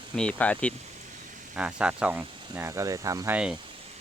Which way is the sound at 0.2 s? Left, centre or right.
Centre.